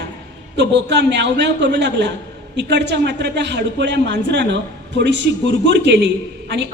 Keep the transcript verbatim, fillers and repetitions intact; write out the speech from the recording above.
तो बोका म्याव म्याव करू लागला. इकडच्या मात्र त्या हाडकुळ्या मांजरानं थोडीशी गुरगुर केली आणि.